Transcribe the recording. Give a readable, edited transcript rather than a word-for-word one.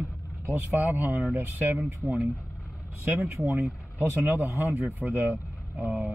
Plus 500, that's 720. 720 plus another 100 for the